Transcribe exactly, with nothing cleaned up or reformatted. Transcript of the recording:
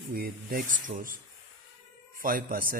With dextrose five percent.